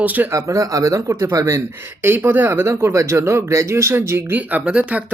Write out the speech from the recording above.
পোস্টে আপনারা আবেদন করতে পারবেন। এই পদে আবেদন করবার জন্য গ্র্যাজুয়েশন ডিগ্রি আপনাদের থাকতে।